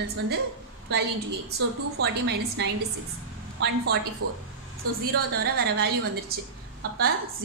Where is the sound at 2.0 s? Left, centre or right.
Right.